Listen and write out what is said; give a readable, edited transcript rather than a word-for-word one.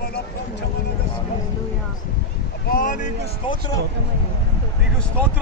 అప్పా, నీకు స్తోత్రం, నీకు స్తోత్రం.